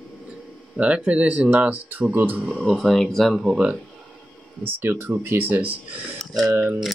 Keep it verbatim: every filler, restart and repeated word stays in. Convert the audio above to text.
Actually, this is not too good of an example, but it's still two pieces. Um,